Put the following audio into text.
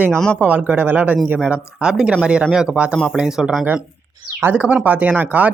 எங்கள் அம்மா அப்பா வாழ்க்கையோட விளையாடாதீங்க மேடம் அப்படிங்கிற மாதிரி ரம்யாவுக்கு பார்த்த மாப்பிள்ளைன்னு சொல்கிறாங்க. அதுக்கப்புறம் பார்த்தீங்கன்னா.